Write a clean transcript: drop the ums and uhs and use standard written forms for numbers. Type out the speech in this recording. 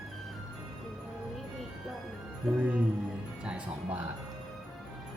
หนูเอาตรงนี้ไปอีกรอบหนึ่ง เฮ้ย จ่าย2 บาท